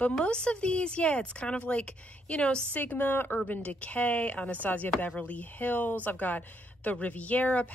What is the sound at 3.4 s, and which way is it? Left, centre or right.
Speech, left.